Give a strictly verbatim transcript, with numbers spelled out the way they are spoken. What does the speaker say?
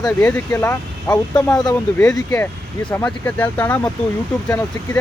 ವೇದಿಕೆ ಇಲ್ಲ. ಆ ಉತ್ತಮವಾದ ಒಂದು ವೇದಿಕೆ ಈ ಸಾಮಾಜಿಕ ಜಾಲತಾಣ ಮತ್ತು ಯೂಟ್ಯೂಬ್ ಚಾನಲ್ ಸಿಕ್ಕಿದೆ.